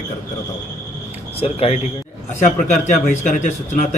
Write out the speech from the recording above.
करत आहोत. सर, काही ठिकाणी अशा प्रकारच्या बहिष्काराच्या सूचना.